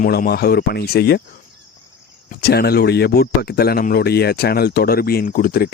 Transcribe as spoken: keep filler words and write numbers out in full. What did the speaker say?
மூலமாக விற்பனை செய்ய சேனலுடைய போர்ட் பக்கத்தில் நம்மளுடைய சேனல் தொடர்பு எண் கொடுத்துருக்கு.